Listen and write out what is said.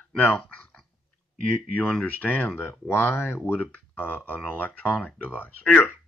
Now, you understand that why would an electronic device? Yes.